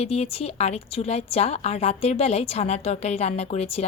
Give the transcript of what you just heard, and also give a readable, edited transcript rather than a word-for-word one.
দিয়েছি আরেক চুলায় চা, আর রাতের বেলায় ছানার তরকারি রান্না করেছিলাম।